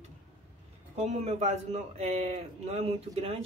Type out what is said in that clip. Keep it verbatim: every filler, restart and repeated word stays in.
Como o meu vaso não é, não é muito grande,